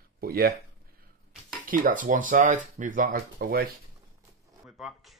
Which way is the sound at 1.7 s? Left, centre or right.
Right.